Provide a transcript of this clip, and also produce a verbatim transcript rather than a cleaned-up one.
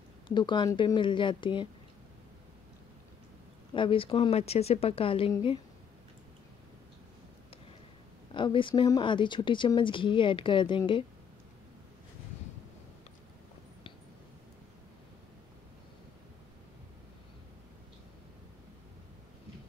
दुकान पे मिल जाती हैं। अब इसको हम अच्छे से पका लेंगे। अब इसमें हम आधी छोटी चम्मच घी ऐड कर देंगे।